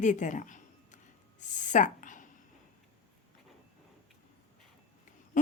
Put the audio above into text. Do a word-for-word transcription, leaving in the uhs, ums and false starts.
എഴുതി തരാം. സ.